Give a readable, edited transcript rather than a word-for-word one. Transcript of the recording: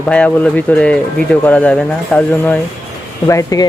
ভাইয়া বললো ভিতরে ভিডিও করা যাবে না, তার জন্যই বাইরে থেকে।